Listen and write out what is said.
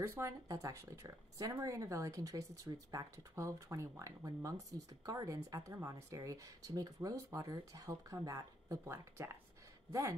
Here's one that's actually true. Santa Maria Novella can trace its roots back to 1221, when monks used the gardens at their monastery to make rose water to help combat the Black Death. Then,